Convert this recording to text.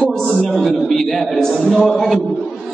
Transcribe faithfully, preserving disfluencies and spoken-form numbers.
Course, it's never gonna be that, but it's like, you know what, I can.